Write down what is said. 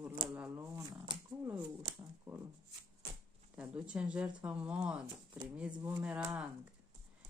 Urlă la lună, acolo e ușa, acolo. Te aduce în jertfă mod, trimiți bumerang.